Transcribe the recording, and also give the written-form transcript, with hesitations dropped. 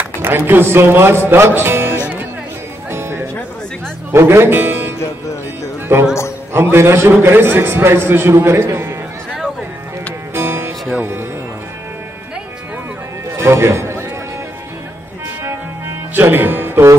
Thank you so much Daksh. हो गए तो हम देना शुरू करें, 6 प्राइज से शुरू करें। 6 हो गया। हो गया, चलिए तो।